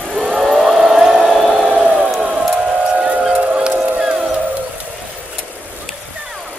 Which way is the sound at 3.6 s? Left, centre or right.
Centre.